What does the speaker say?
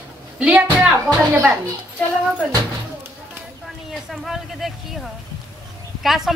लिया के आओ बहरिया बानी। चलो हो कनी। कनी संभाल के देखी हो। का?